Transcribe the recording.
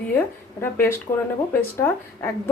দিয়ে এটা পেস্ট করে নেব। পেস্টটা একদম।